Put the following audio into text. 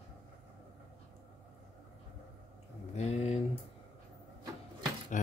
And then